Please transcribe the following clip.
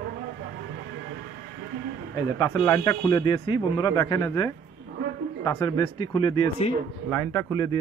এই যে টাচের লাইনটা খুলে দিয়েছি বন্ধুরা, দেখেন এই যে টাচের বেসটি খুলে দিয়েছি, লাইনটা খুলে।